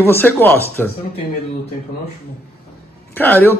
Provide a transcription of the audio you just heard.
Você gosta. Você não tem medo do tempo não, Chico? Cara, eu